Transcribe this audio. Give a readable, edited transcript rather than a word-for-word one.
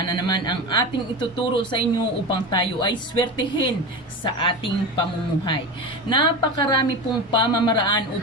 Na naman ang ating ituturo sa inyo upang tayo ay swertehin sa ating pamumuhay. Napakarami pong pamamaraan.